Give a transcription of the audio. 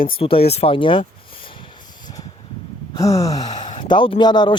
Więc tutaj jest fajnie. Ta odmiana rośnie.